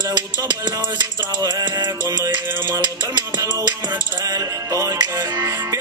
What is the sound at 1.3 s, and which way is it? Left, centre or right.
Music, right.